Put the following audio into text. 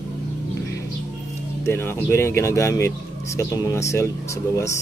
Then ang akong bearing nga ginagamit is katong mga cell sa gawas.